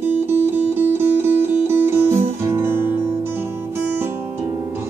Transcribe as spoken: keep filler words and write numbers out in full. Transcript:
(no speech)